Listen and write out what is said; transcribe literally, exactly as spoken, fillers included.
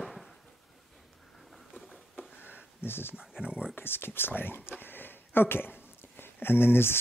This is not gonna work. It keeps sliding. Okay. And then there's